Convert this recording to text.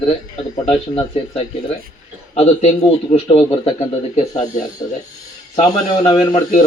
ಅದು ಪೊಟ್ಯಾಷನ್ನ ಸೇರಿಸಿ ಹಾಕಿದರೆ ಅದು ತೆಂಗು ಉತ್ಕೃಷ್ಟವಾಗಿ ಬರ್ತಕ್ಕಂಥದ್ದಕ್ಕೆ ಸಾಧ್ಯ ಆಗ್ತದೆ. ಸಾಮಾನ್ಯವಾಗಿ ನಾವೇನು ಮಾಡ್ತೀವಿ?